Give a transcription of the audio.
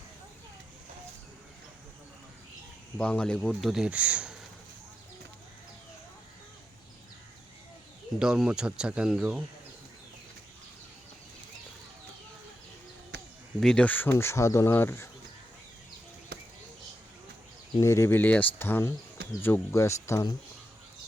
বাঙালি বৌদ্ধদের ধর্মচর্চা কেন্দ্র, বিদর্শন সাধনার নিরিবিলি স্থান, যোগ্য স্থান।